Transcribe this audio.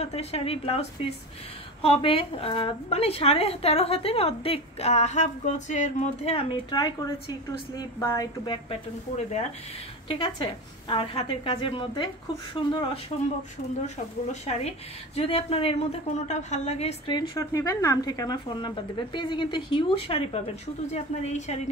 হাতের sari, blouse piece হবে, মানে 13.5 হাতের অর্ধেক হাফ গজের মধ্যে আমি ট্রাই করেছি একটু স্লিভ বা একটু ব্যাক প্যাটার্ন করে দেওয়ার, ঠিক আছে। আর হাতের কাজের মধ্যে খুব সুন্দর, অসম্ভব সুন্দর সবগুলো শাড়ি। যদি আপনার এর মধ্যে কোনোটা ভাল লাগে স্ক্রিনশট নেবেন, নাম ঠিকানা ফোন নাম্বার দেবেন। পেজে কিন্তু হিউজ শাড়ি পাবেন, শুধু যে আপনার এই শাড়ি।